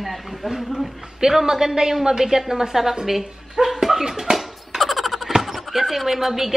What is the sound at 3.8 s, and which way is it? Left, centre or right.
Dog, centre.